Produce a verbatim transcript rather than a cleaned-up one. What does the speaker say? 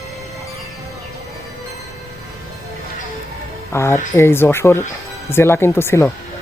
আর এই যশোর জেলা কিন্তু ছিল।